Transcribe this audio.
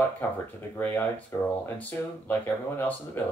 Brought comfort to the gray-eyed girl, and soon, like everyone else in the village,